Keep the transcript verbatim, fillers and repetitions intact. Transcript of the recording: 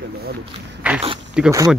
Digga, guck mal.